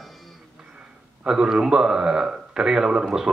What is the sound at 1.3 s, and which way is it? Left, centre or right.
A man's voice, centre.